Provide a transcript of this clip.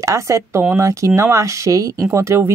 Acetona, que não achei, encontrei o